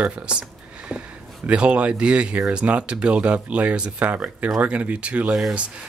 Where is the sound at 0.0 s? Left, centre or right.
Centre.